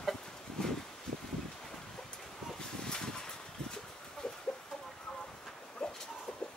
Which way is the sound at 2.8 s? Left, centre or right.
Centre.